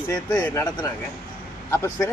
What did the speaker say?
சேர்த்து நடத்துனாங்க. அப்போ சிறை.